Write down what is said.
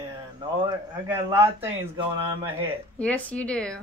And all that. I got a lot of things going on in my head. Yes, you do.